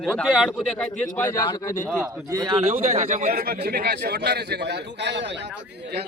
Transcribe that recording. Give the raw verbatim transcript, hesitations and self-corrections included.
कोणते अडकू द्या, काय तेच पाहिजे असं काही नाही. येऊ द्या त्याच्यामध्ये. तुम्ही काय सोडणारच आहे का?